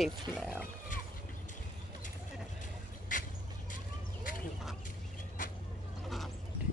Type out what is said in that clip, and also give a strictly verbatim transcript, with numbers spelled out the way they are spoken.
Now.